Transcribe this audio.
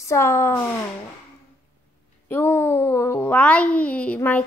So, you why my